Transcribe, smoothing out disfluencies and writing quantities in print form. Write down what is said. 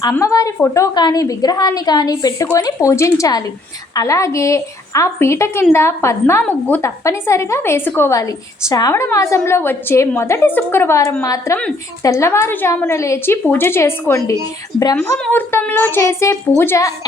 అమ్మవారి ఫోటో కానీ విగ్రహాన్ని కానీ పెట్టుకొని పూజించాలి. అలాగే ఆ పీట కింద పద్మా ముగ్గు తప్పనిసరిగా వేసుకోవాలి. శ్రావణ మాసంలో వచ్చే మొదటి శుక్రవారం మాత్రం తెల్లవారుజామున లేచి పూజ చేసుకోండి. బ్రహ్మ ముహూర్తంలో చేసే పూజ.